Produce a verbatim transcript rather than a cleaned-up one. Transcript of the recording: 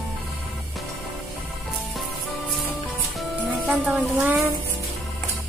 Enak kan teman-teman?